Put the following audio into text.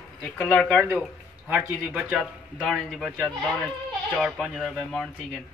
اے کلر کر ݙیو، ہر چیز دی بچت، داݨے دی بچت، داݨے 4-5 ہزار روپے مݨ تھی ڳئے۔